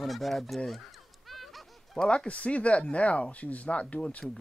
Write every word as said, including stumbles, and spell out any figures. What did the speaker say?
A bad day. Well, I can see that now. She's not doing too good.